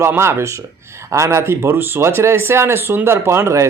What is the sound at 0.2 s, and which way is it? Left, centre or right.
Speech, right.